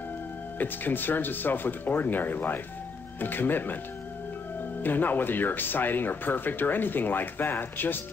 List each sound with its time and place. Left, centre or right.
0.6 s speech: left
4.8 s speech: left